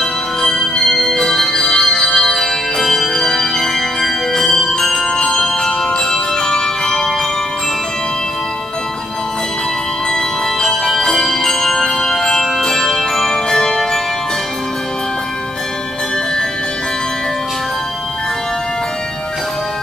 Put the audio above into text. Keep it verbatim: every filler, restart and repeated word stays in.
(no speech)